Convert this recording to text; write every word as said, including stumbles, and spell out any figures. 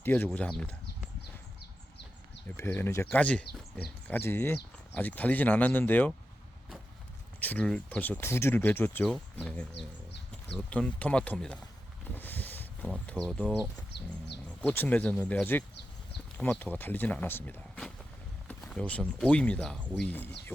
띄워주고자 합니다. 옆에는 이제 가지, 예, 가지 아직 달리진 않았는데요. 줄을 벌써 두 줄을 매줬죠. 네, 이것도 토마토입니다. 토마토도 음, 꽃은 맺었는데 아직 토마토가 달리지는 않았습니다. 이것은 오이입니다. 오이.